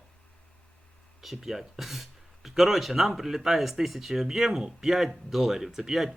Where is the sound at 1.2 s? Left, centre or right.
Centre.